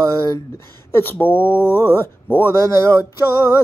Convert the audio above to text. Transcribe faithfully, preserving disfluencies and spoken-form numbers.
It's more, more than they are just.